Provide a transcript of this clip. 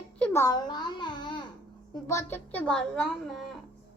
찍지 말라며. 오빠 찍지 말라며.